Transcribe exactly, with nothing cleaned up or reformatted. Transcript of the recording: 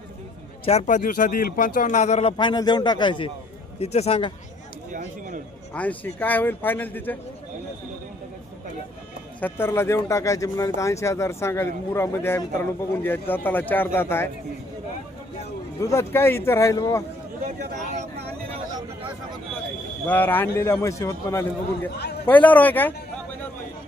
चार पाच दिवसात येईल. पंचावन्न हजाराला फायनल देऊन टाकायचे. तिचं सांगा. ऐंशी. काय होईल फायनल तिचं? सत्तरला देऊन टाकायचे म्हणाले तर ऐंशी हजार सांगायले. मुरामध्ये आहे मित्रांनो, बघून घ्या. दाताला चार दात आहे. दुधात काय इथं राहील बाबा? बर, आणलेल्या म्हशी होत म्हणाले, बघून घ्या. पहिला आहे काय?